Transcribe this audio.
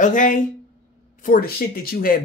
Okay? For the shit that you have